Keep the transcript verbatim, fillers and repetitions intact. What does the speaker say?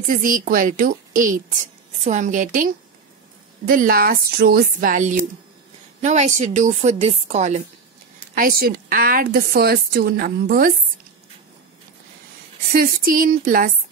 Which is equal to eight. So I'm getting the last row's value. Now I should do for this column. I should add the first two numbers. fifteen plus